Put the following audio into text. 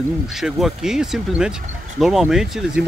Chegou aqui e simplesmente, normalmente eles